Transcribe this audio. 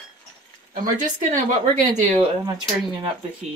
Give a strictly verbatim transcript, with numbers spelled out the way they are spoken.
And we're just gonna, what we're gonna do, I'm gonna turn up the heat.